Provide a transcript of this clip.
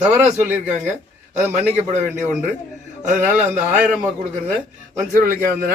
தவறாக சொல்லியிருக்காங்க. அது மன்னிக்கப்பட வேண்டிய ஒன்று. அதனால் அந்த 1000 கொடுக்கறத மன்சூர் அலிகான்.